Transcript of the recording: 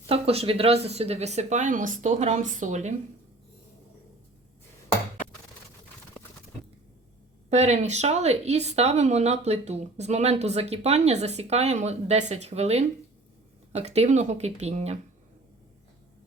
Також відразу сюди висипаємо 100 г солі. Перемішали і ставимо на плиту. З моменту закипання засікаємо 10 хвилин активного кипіння.